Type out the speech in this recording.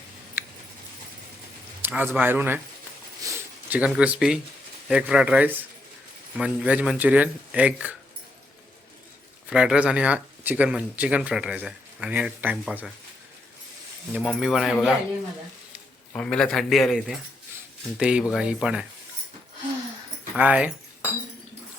आज बाहेरून आहे. Chicken crispy, egg fried rice, veg Manchurian, egg fried rice आणि हा chicken fried rice आहे आणि हा टाइमपास आहे. म्हणजे मम्मी पण आहे बघा. मम्मीला थंडी आली इथे आणि तेही बघा, ही पण आहे. हाय.